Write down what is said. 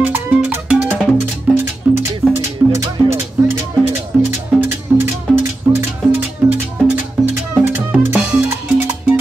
Bici desde New York, bienvenida.